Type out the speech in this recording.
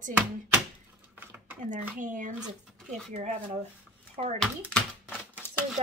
In their hands if you're having a party. So we've got